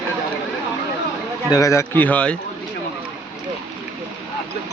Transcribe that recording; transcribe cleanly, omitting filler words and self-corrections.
দেখা যাক কি হয়।